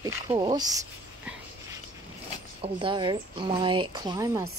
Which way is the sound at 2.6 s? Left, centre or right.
Right.